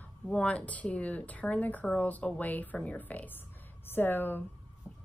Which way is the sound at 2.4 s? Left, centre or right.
Left.